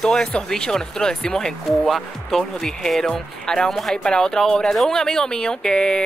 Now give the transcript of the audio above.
Todos esos dichos que nosotros decimos en Cuba, todos lo dijeron. Ahora vamos a ir para otra obra de un amigo mío que